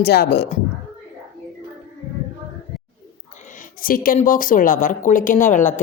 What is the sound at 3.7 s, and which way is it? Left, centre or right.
Speech, left.